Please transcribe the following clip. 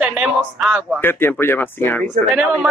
Tenemos agua. ¿Qué tiempo llevan sin agua? Tenemos